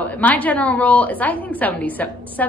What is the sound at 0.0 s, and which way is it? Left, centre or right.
A woman's voice, centre.